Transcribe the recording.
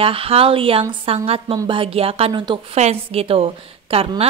Hal yang sangat membahagiakan untuk fans gitu. Karena